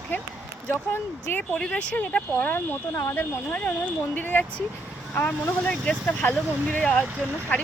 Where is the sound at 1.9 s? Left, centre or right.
Left.